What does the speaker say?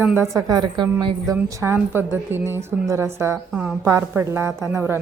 यंदाचा कार्यक्रम एकदम छान पद्धतीने सुंदर असा पार पडला. आता नवरा.